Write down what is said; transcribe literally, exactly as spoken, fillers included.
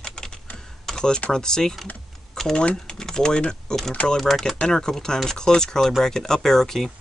close parenthesis, colon, void, open curly bracket, enter a couple times, close curly bracket, up arrow key.